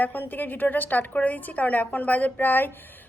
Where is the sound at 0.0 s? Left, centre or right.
Left.